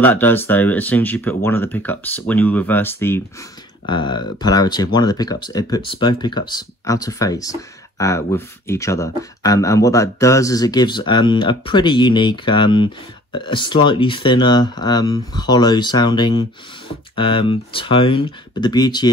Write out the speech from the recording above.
That does though, as soon as you put one of the pickups, when you reverse the polarity of one of the pickups, it puts both pickups out of phase with each other. And what that does is it gives a pretty unique, a slightly thinner, hollow sounding tone. But the beauty